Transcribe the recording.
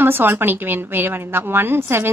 நம்ம சால்வ் பண்ணிக்க வேண்டியதான். 1 7.